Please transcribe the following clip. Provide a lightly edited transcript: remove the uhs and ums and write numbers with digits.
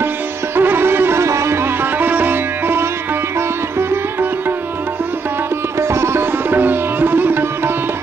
(no speech)